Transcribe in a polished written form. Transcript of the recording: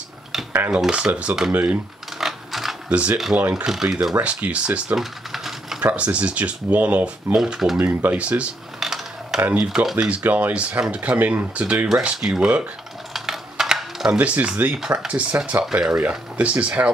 And on the surface of the moon. The zip line could be the rescue system. Perhaps this is just one of multiple moon bases. And you've got these guys having to come in to do rescue work. And this is the practice setup area. This is how